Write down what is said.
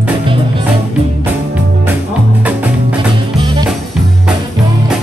(no speech)